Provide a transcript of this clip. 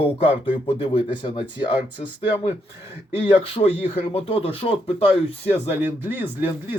Картою подивитися на ці артсистеми. І якщо їх ремонтувати, то що от питають всі за ленд-ліз, ленд-ліз.